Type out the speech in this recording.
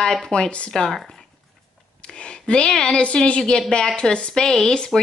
5-point star. Then, as soon as you get back to a space where